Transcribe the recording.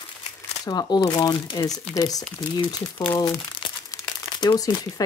So our other one is this beautiful, they all seem to be